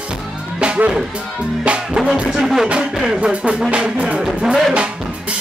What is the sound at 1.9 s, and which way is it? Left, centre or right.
Music, centre.